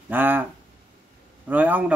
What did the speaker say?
Đó. Rồi ông.